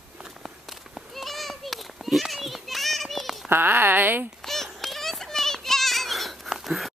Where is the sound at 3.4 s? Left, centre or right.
Right.